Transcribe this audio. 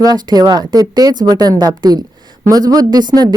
विश्वास ठेवा, ते तेच बटन दाबतील. मजबूत दिसणं.